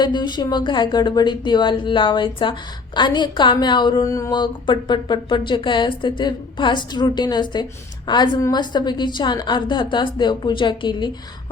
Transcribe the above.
दिवशी मग घाय गडबडीत दिवा लावायचा आणि कामे आवरून मग पटपट पटपट जे काय असते ते फास्ट रुटीन असते. आज मस्तपैकी छान अर्धा तास देवपूजा केली.